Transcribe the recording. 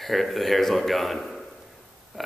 The hair's all gone.